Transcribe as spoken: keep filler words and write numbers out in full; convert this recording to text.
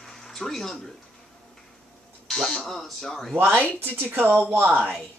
three hundred. What? Uh-uh, sorry. Why did you call Y?